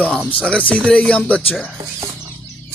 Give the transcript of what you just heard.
Arms. अगर सीधी रहेगी arm तो अच्छा है।